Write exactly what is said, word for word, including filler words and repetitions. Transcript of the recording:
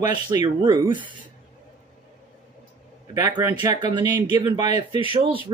Wesley Ruth. A background check on the name given by officials.